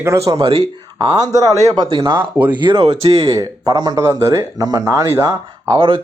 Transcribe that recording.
ஏற்கனவே சொன்ன மாதிரி ஆந்திராலேயே பார்த்தீங்கன்னா ஒரு ஹீரோ வச்சு படம் பண்ணுறதா இருந்தார். நம்ம நானி தான். அவரை.